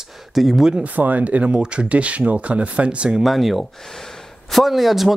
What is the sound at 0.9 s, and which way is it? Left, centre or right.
Speech, right.